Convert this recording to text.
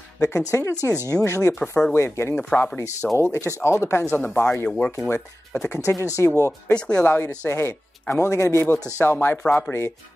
The contingency is usually a preferred way of getting the property sold. It just all depends on the buyer you're working with, but the contingency will basically allow you to say, hey, I'm only going to be able to sell my property